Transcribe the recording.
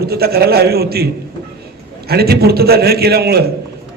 पूर्तता करायला हवी होती आणि ती पूर्तता न केल्यामुळं.